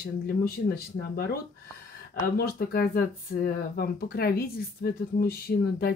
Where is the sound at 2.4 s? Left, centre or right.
Left.